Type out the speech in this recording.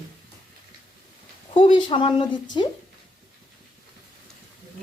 খুবই সামান্য দিচ্ছি।